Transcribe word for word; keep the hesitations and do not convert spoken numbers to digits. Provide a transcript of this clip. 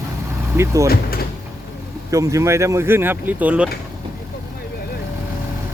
ลิตวน จมทิมไว้แต่มือขึ้นครับลิตวนรถ